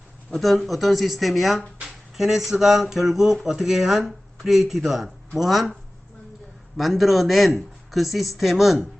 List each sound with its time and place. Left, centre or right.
0.3 s speech: centre
6.7 s speech: centre